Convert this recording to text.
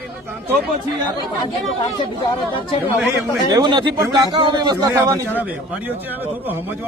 તો પછી યાર, એવું નથી, પણ કાકા, અવ્યવસ્થા થવાની છે. વેપારીઓ છે, હવે થોડું સમજવા.